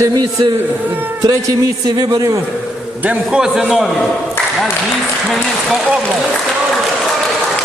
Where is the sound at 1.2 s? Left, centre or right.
Right.